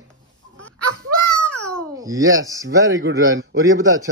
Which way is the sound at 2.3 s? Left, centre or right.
Centre.